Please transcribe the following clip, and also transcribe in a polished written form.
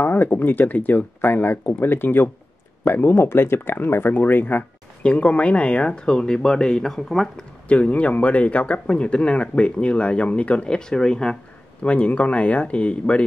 Đó là cũng như trên thị trường, toàn là cùng với lens chân dung. Bạn muốn một lens chụp cảnh bạn phải mua riêng ha. Những con máy này á, thường thì body nó không có mắc, trừ những dòng body cao cấp có nhiều tính năng đặc biệt như là dòng Nikon F series ha. Nhưng mà những con này á, thì body.